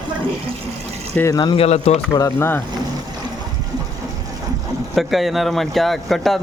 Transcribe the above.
ಏ, ನನಗೆಲ್ಲ ತೋರಿಸ್ಬೇಡ ಅದನ್ನ. ತಕ್ಕ ಏನಾರು ಮಾಡ್ಕ್ಯಾ ಕಟ್ಟಾದ.